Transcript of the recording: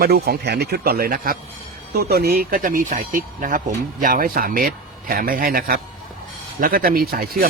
มาดูของแถมในชุดก่อนเลยนะครับ ตู้ตัวนี้ก็จะมีสายติ๊กนะครับผมยาวให้ 3 เมตร แถมให้นะครับ แล้วก็จะมีสายเชื่อม